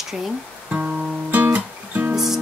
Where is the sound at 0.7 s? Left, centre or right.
Right.